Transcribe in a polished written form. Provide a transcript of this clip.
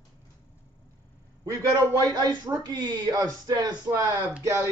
We've got a white ice rookie of Stanislav.